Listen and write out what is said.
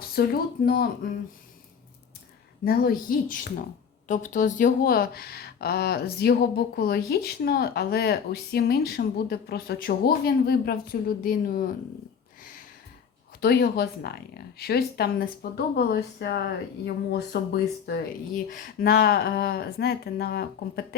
Абсолютно нелогічно. Тобто з його боку логічно, але усім іншим буде просто, чого він вибрав цю людину, хто його знає. Щось там не сподобалося йому особисто. І знаєте, на компетенції.